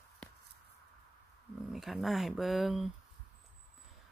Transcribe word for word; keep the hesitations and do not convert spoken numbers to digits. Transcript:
นี่ค่ะหน้าให้เบิ่ง